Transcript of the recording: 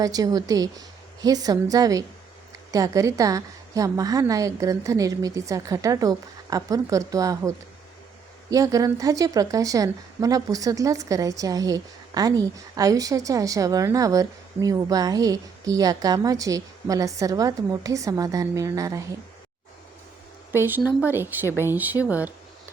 होते हे समजावे, त्याकरिता ह्या महानायक ग्रंथनिर्मितीचा खटाटोप आपण करतो आहोत. या ग्रंथाचे प्रकाशन मला पुसदलाच करायचे आहे आणि आयुष्याच्या अशा वळणावर मी उभा आहे की या कामाचे मला सर्वात मोठे समाधान मिळणार आहे. Page number 182वर.